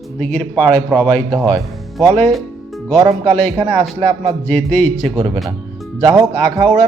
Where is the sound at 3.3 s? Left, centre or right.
Centre.